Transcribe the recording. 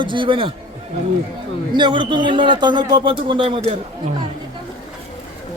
ജീവനാ. ഇനി എവിടേക്കും കൊണ്ടുപോകണം, തങ്ങൾ പാപ്പത്ത് കൊണ്ടുപോയാൽ മതിയായിരുന്നു.